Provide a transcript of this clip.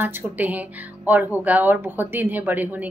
छोटे हैं और होगा और बहुत दिन है बड़े होने।